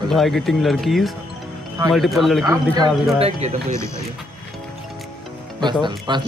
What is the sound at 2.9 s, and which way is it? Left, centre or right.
Speech, centre.